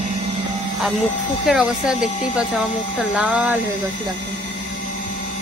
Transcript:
আর মুখ ফুকের অবস্থা দেখতেই পাচ্ছ, আমার মুখটা লাল হয়ে গেছে দেখো।